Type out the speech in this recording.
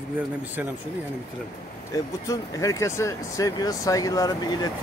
Bir selam söyle, yani bitirelim. Bütün herkese sevgi ve saygılarımı iletiyorum.